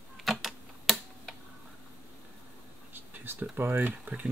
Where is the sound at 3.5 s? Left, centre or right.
Right.